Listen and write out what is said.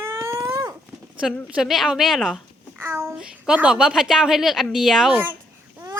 ส่วนไม่เอาแม่เหรอ เอา ก็บอกว่าพระเจ้าให้เลือกอันเดียว ไม่